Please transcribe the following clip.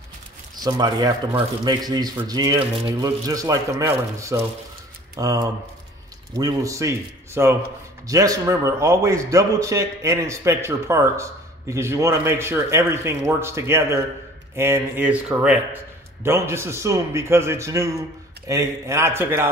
Somebody aftermarket makes these for GM and they look just like the Melins. So we will see. So just remember, always double check and inspect your parts because you want to make sure everything works together and is correct. Don't just assume because it's new and I took it out.